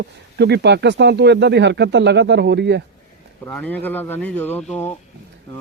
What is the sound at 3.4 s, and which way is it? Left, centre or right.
Speech, centre.